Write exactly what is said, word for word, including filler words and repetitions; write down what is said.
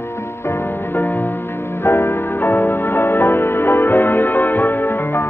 (no speech)